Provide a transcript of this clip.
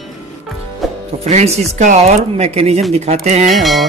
तो फ्रेंड्स इसका और मैकेनिज्म दिखाते हैं और।